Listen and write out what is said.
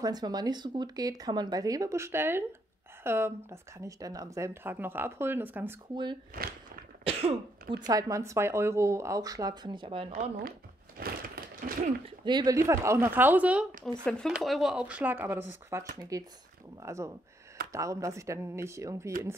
Wenn es mir mal nicht so gut geht, kann man bei Rewe bestellen. Das kann ich dann am selben Tag noch abholen, das ist ganz cool. Gut, zahlt man 2 Euro Aufschlag, finde ich aber in Ordnung. Rewe liefert auch nach Hause und es sind 5 Euro Aufschlag, aber das ist Quatsch. Mir geht's also darum, dass ich dann nicht irgendwie ins